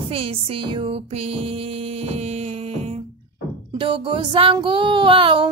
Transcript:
Ofisi yupi? Ndugu zangu wa.